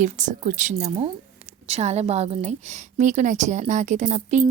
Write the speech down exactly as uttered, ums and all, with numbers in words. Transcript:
Gifts కూర్చున్నాము. చాలా బాగున్నాయి. మీకు నచ్చా? నాకైతే నా పింక్.